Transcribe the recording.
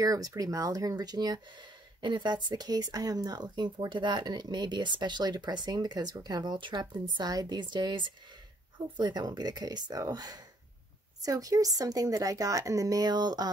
It was pretty mild here in Virginia. And if that's the case, I am not looking forward to that. And it may be especially depressing because we're kind of all trapped inside these days. Hopefully that won't be the case though. So here's something that I got in the mail.